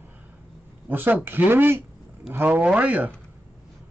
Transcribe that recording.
What's up, Kimmy? How are you?